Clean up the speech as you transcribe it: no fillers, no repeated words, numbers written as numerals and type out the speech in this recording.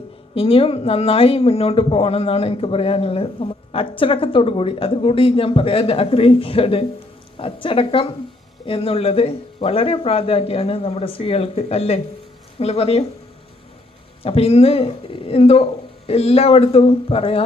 ഇനിയും നന്നായി മുന്നോട്ട് പോകണമെന്നാണ് എനിക്ക് പറയാനുള്ളത്. അച്ചടക്കത്തോടു കൂടി, അതുകൂടി ഞാൻ പറയാൻ ആഗ്രഹിക്കുകയാണ്. അച്ചടക്കം എന്നുള്ളത് വളരെ പ്രാധാന്യമാണ് നമ്മുടെ സ്ത്രീകൾക്ക്, അല്ലേ? നിങ്ങൾ പറയും. അപ്പം ഇന്ന് എന്തോ എല്ലായിടത്തും പറയാൻ.